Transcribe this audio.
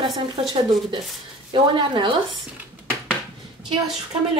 Pra sempre que eu tiver dúvida, eu olhar nelas, que eu acho que fica melhor.